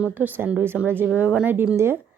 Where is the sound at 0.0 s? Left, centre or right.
Centre.